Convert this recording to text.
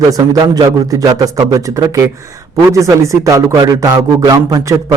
ಸಂವಿಧಾನ ಜಾಗೃತಿ ಜಾಥಾ ಸ್ತಬ್ಧ ಚಿತ್ರಕ್ಕೆ ಪೂಜೆ ಸಲ್ಲಿಸಿ ತಾಲೂಕು ಆಡಳಿತ ಹಾಗೂ ಗ್ರಾಮ ಪಂಚಾಯತ್.